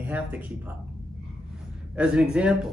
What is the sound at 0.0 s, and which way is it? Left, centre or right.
Speech, centre.